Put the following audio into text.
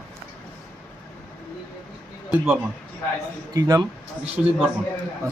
বর্মন। কি নাম? বিশ্বজিৎ বর্মন।